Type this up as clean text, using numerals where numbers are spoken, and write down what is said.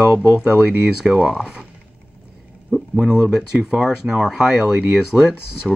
Both LEDs go off. Went a little bit too far, so now our high LED is lit. So we're